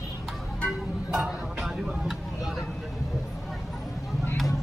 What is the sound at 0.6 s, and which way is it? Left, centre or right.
Music, centre.